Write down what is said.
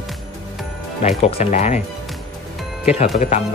Đây, cột xanh lá này kết hợp với cái tâm.